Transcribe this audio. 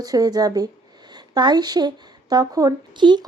হয়ে যাবে। তাই সে তখন কি।